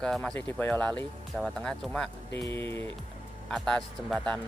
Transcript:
Masih di Boyolali, Jawa Tengah, cuma di atas jembatan